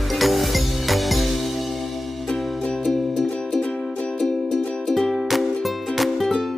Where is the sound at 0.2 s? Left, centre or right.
Centre.